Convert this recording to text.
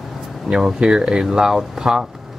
And you'll hear a loud pop.